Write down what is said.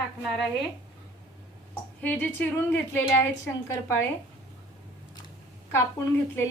टाकणार आहे. हे जे चिरून घेतलेले आहेत शंकरपाळे, कापून घेतलेले.